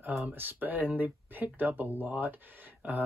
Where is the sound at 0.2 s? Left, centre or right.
Right.